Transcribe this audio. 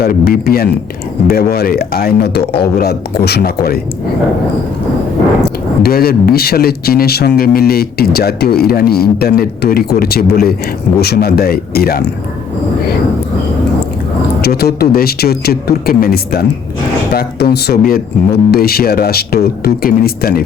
VPN ব্যবহারে আইনত অপরাধ ঘোষণা করে। 2020 সালে চীনের সঙ্গে মিলে একটি জাতীয় ইরানি ইন্টারনেট তৈরি করেছে বলে ঘোষণা দেয় ইরান। চতুর্থ দেশটি হচ্ছে তুর্কমেনিস্তান। প্রাক্তন সোভিয়েত মধ্য এশিয়ার রাষ্ট্র তুর্কমেনিস্তানে।